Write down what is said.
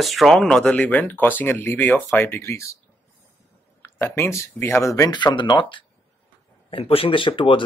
A strong northerly wind causing a leeway of 5 degrees. That means we have a wind from the north and pushing the ship towards